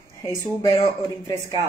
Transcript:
Esubero o rinfrescato.